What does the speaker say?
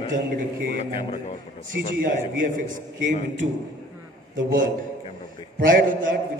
Terminator came and CGI, VFX came into the world. Prior to that, we